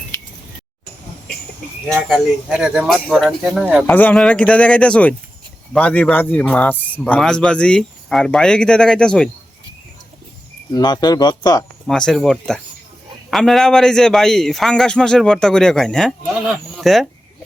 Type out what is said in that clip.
আজ আপনারা কিতা দেখাইতেছইন? বাজি বাজি মাছ। মাছ বাজি। আর বাইরে কিতা দেখাইতেছইন? মাছের ভর্তা। মাছের ভর্তা। আপনারা আবার এই যে ভাই ফাঙ্গাস মাছের ভর্তা করিয়া খাইন, হ্যাঁ? তে?